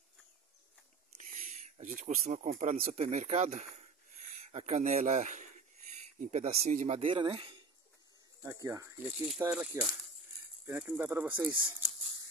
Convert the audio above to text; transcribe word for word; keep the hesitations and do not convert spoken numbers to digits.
A gente costuma comprar no supermercado a canela em pedacinho de madeira, né? Aqui, ó. E aqui está ela aqui, ó. Pena que não dá para vocês.